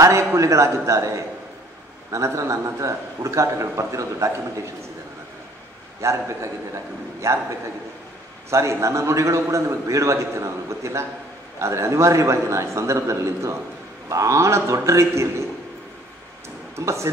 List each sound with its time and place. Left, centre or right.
0.0 s a man's voice: right
5.9 s a man's voice: right
8.5 s a man's voice: right
16.7 s a man's voice: right